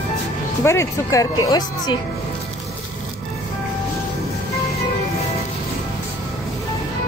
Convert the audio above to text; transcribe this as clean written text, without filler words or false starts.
Бери цукерки, ось ці.